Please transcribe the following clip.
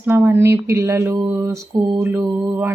అవన్నీ పిల్లలు, స్కూలు.